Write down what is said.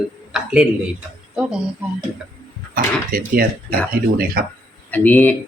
ตัดเล่นเลยครับ ตัวใดค่ะ เซียนเตี้ยตัดให้ดูหน่อยครับ อันนี้